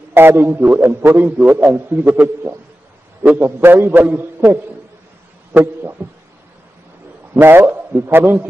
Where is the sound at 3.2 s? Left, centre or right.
Right.